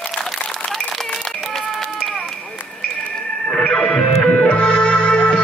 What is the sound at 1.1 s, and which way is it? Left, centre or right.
Run, centre.